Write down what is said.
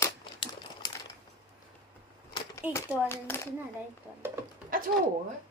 อีกตัวหนึ่งฉันอยากได้อีกตัวหนึง อะโถ